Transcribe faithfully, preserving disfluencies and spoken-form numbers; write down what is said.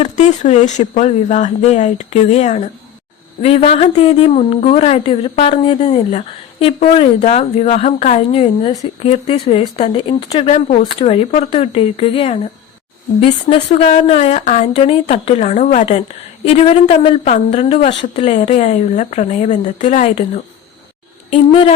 കീർത്തി സുരേഷ് ഇപ്പോൾ വിവാഹിതയായിരിക്കുകയാണ്. വിവാഹ തീയതി മുൻകൂറായിട്ട് ഇവർ പറഞ്ഞിരുന്നില്ല. ഇപ്പോഴിതാ വിവാഹം കഴിഞ്ഞു എന്ന് കീർത്തി സുരേഷ് തന്റെ ഇൻസ്റ്റഗ്രാം പോസ്റ്റ് വഴി പുറത്തുവിട്ടിരിക്കുകയാണ്. ബിസിനസ്സുകാരനായ ആന്റണി തട്ടിലാണ് വരൻ. ഇരുവരും തമ്മിൽ പന്ത്രണ്ട് വർഷത്തിലേറെയായുള്ള പ്രണയബന്ധത്തിലായിരുന്നു. ഇന്ന്.